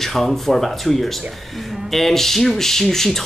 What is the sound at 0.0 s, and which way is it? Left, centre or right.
Speech, centre.